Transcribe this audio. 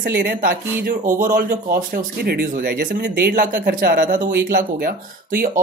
ले रहे हैं ताकि जो ओवरऑल जो कॉस्ट है उसकी रिड्यूस हो जाए। जैसे मुझे 1.5 लाख का खर्चा आ रहा था तो वो 1 लाख हो गया, तो ये।